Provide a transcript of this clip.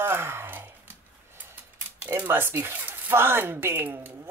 It must be fun being